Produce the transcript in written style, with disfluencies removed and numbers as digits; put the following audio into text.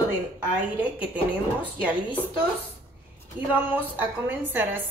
De aire que tenemos ya listos y vamos a comenzar a